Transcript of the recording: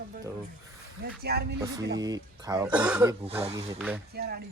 તો પછી ખાવા પણ જઈએ, ભૂખ લાગી છે એટલે.